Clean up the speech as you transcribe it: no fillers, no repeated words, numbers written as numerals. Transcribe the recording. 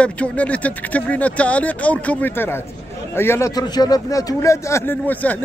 بتوعنا اللي تكتب لنا التعاليق أو الكومنتات. هيا لا ترجع بنات ولاد، أهلا وسهلا.